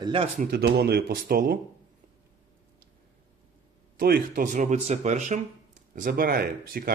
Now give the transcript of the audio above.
Ляснути долоною по столу. Той, хто зробить це першим, забирає всі карти.